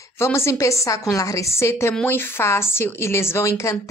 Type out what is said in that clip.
Vamos começar com a receita, é muito fácil e les vão encantar.